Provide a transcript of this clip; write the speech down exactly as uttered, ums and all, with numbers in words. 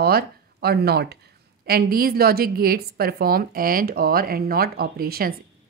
Or or not, and these logic gates perform and, or and not operations.